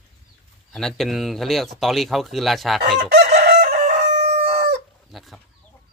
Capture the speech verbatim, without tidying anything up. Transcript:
อันนั้นเป็นเขาเรียก story เขาคือราชาไข่ดก นะครับ